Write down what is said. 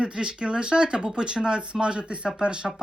Трішки лежать або починають смажитися перша.